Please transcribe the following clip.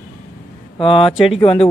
செடிக்கு வந்து.